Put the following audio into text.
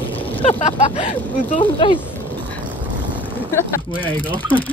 우동 라이스. 뭐야 이거?